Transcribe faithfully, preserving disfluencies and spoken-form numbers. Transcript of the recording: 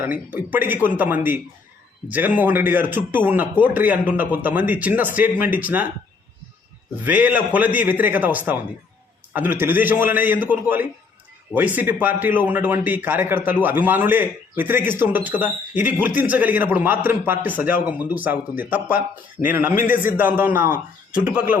అని ఇప్పటికీ కొంతమంది జగన్మోహన్ రెడ్డి గారు చుట్టూ ఉన్న కోటరీ అంటున్న కొంతమంది చిన్న స్టేట్మెంట్ ఇచ్చినా వేల కొలది వ్యతిరేకత వస్తూ ఉంది. అందులో తెలుగుదేశం వాళ్ళనే ఎందుకు అనుకోవాలి? వైసీపీ పార్టీలో ఉన్నటువంటి కార్యకర్తలు, అభిమానులే వ్యతిరేకిస్తూ ఉండొచ్చు కదా. ఇది గుర్తించగలిగినప్పుడు మాత్రం పార్టీ సజావుగా ముందుకు సాగుతుంది తప్ప, నేను నమ్మిందే సిద్ధాంతం, నా చుట్టుపక్కల.